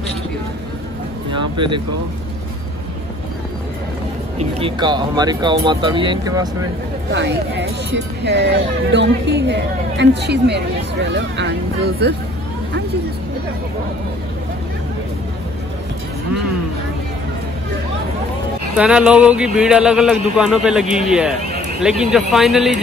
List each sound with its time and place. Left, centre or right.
1.6 s speech: centre
4.4 s speech: centre
7.1 s speech: right
18.8 s speech: centre